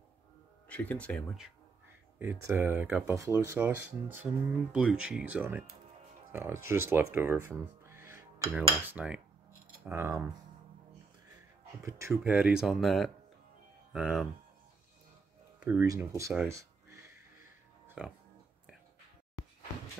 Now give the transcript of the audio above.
Chicken sandwich. It's got buffalo sauce and some blue cheese on it. So it's just left over from dinner last night. I put two patties on that. Pretty reasonable size. So, yeah.